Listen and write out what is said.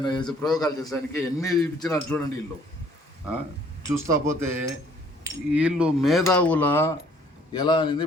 ప్రయోగాలు చేసేదానికి ఎన్ని ఇచ్చినారు చూడండి వీళ్ళు. చూస్తా పోతే వీళ్ళు మేధావుల ఎలా అనేది.